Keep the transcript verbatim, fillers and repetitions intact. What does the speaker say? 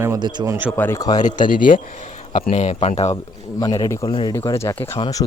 মধ্যে চুন, সুপারি, খয়ের ইত্যাদি দিয়ে আপনি পানটা মানে রেডি করলেন, রেডি করে যাকে খাওয়ানো।